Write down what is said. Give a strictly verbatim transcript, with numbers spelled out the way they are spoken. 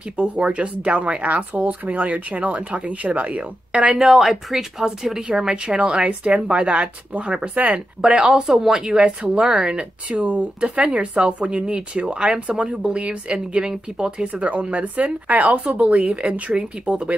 People who are just downright assholes coming on your channel and talking shit about you. And I know I preach positivity here on my channel and I stand by that one hundred percent, but I also want you guys to learn to defend yourself when you need to. I am someone who believes in giving people a taste of their own medicine. I also believe in treating people the way